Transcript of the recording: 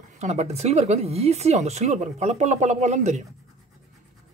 ஆனால் பட் சில்வருக்கு வந்து ஈஸியாக வந்து சில்வர் பாருங்கள், பல பல பல பலன்னு தெரியும்.